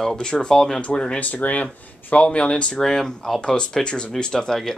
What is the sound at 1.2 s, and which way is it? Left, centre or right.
Speech, left.